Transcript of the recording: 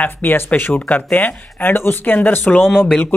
FPS पे shoot करते हैं एंड उसके अंदर स्लोमो बिल्कुल।